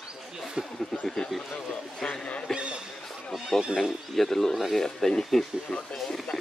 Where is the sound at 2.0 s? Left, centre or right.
Centre.